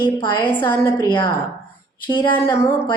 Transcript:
పాయసాన్న ప్రియ. క్షీరాన్నము.